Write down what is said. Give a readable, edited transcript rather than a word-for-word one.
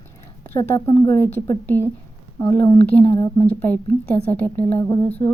तर आता आपण गळ्याची पट्टी लावून घेणार आहोत, म्हणजे पायपिंग. त्यासाठी आपल्याला अगोदर.